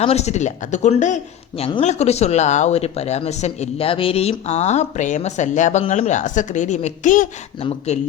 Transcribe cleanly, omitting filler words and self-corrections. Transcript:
പരാമർശിച്ചിട്ടില്ല. അതുകൊണ്ട് ഞങ്ങളെക്കുറിച്ചുള്ള ആ ഒരു പരാമർശം എല്ലാവരെയും ആ പ്രേമസല്ലാപങ്ങളും രാസക്രീഡയുമൊക്കെ നമുക്ക്.